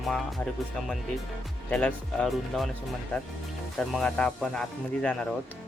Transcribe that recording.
हरेकृष्ण मंदिर, त्यालाच वृंदावन असे म्हणतात. तर मग आता आपण आतमध्ये जाणार आहोत.